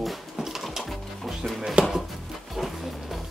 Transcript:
推してるメーカー。